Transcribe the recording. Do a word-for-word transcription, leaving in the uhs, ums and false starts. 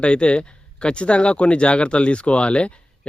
అయితే ఖచ్చితంగా కొన్ని జాగ్రత్తలు తీసుకోవాలి.